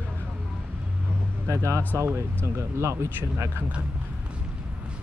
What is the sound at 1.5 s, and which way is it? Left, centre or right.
Speech, right.